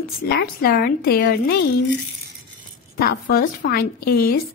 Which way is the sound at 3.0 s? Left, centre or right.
Left.